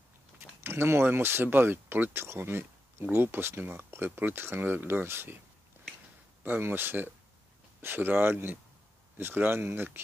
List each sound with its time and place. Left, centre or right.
0.4 s speech: right
6.4 s speech: right